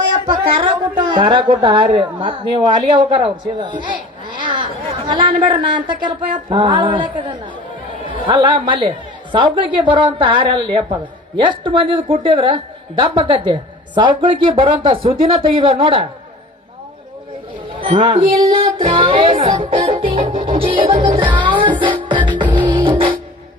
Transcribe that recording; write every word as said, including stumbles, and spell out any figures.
ಯಪ್ಪ, ಖಾರ ಕೊಟ್ಟ. ಖಾರ ಕೊಟ್ಟ ಹಾರಿ ಮತ್ ನೀವು ಅಲ್ಲಿಗೆ ಹೋಗಾರ ಅವ್ರು ಸೀದಾ. ಅಲ್ಲ ಅನ್ಬೇಡ್ರ, ನಾ ಅಂತ ಕೆಲಪ ಯಪ್ಪ, ಭಾಳ ಒಳ್ಳೆಕದನ್ನ. ಅಲ್ಲ ಮಲ್ಲಿ, ಸೌಕಳಿಕೆ ಬರುವಂತ ಹಾರಿ ಅಲ್ಲಿ ಯಪ್ಪ ಅದ. ಎಷ್ಟು ಮಂದಿದ್ ಕುಟ್ಟಿದ್ರ ದಪ್ಪಕತಿ. ಸೌಕಳಿಕೆ ಬರುವಂತ ಸುದ್ದಿನ ತೆಗಿಬೇಡ ನೋಡ. ಹಾ. ಎಲ್ಲ ತ್ರಾಸಕ್ಕತ್ತಿ, ಜೀವಕ ತ್ರಾಸಕ್ಕತ್ತಿ.